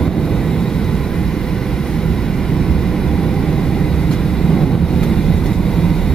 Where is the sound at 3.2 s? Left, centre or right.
Centre.